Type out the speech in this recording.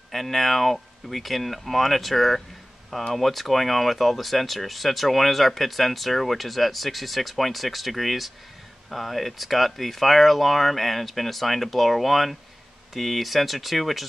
And now we can monitor what's going on with all the sensors. Sensor 1 is our pit sensor, which is at 66.6 degrees. It's got the fire alarm and it's been assigned to blower 1. The sensor 2, which is